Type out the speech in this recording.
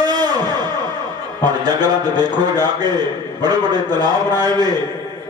ہن جنگلاں چ دیکھو جا کے، بڑے بڑے تالاب بنائے وے۔